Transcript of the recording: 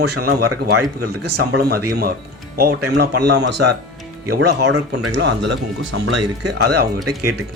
ப்ரமோஷன்லாம் வரக்கு வாய்ப்புகள் இருக்குது. சம்பளம் அதிகமாக இருக்கும். ஓவர் டைம்லாம் பண்ணலாமா சார்? எவ்வளோ ஹார்ட் ஒர்க் பண்ணுறீங்களோ அந்தளவுக்கு உங்களுக்கு சம்பளம் இருக்குது. அதை அவங்ககிட்ட கேட்டுக்கங்க.